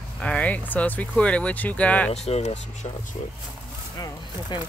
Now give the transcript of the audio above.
All right, so it's recorded. What you got? Yeah, I still got some shots left. Oh, okay.